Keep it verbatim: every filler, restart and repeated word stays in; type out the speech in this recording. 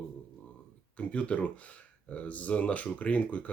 Комп'ютеру е, з нашою українкою.